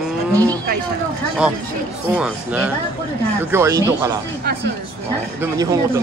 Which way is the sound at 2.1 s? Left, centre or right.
Centre.